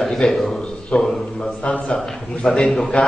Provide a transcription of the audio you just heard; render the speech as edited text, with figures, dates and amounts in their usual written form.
Ripeto, sto abbastanza invadendo.